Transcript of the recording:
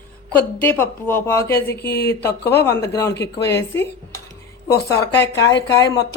కొద్ది పప్పు పావు కేజీకి తక్కువ, 100 గ్రాములకి ఎక్కువ వేసి ఒక సొరకాయ కాయ మొత్తం.